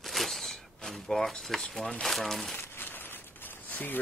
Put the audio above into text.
Just unbox this one from C.